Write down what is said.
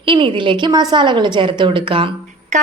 ഇനി ഇതിലേക്ക് മസാലകൾ ചേർത്ത് കൊടുക്കാം.